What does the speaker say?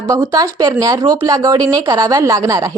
बहुतांश पेरण्या रोप लागवडीने कराव्या लागणार आहेत.